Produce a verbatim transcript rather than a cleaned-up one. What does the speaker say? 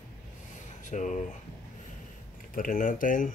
So, pa rin natin.